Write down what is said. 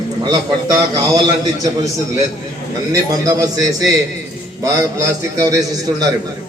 మళ్ళా పట్టా కావాలంటే ఇచ్చే పరిస్థితి లేదు. అన్ని బందోబస్తు చేసి బాగా ప్లాస్టిక్ కవర్ వేసి ఇస్తున్నారు ఇప్పుడు.